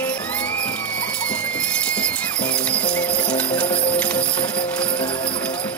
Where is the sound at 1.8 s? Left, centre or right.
Centre.